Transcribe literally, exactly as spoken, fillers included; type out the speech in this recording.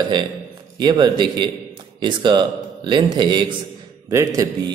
है। ये पर देखिए इसका लेंथ है एक्स, ब्रेड्थ है बी।